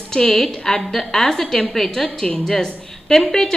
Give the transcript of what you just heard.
State as the temperature changes. Temperature.